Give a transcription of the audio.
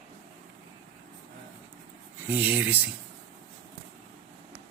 ABC.